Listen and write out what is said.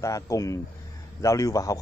Ta cùng giao lưu và học.